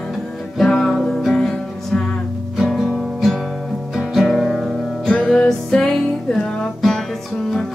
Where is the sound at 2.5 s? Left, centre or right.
Centre.